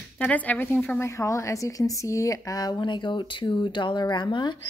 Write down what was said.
That is everything for my haul. As you can see, when I go to Dollorama,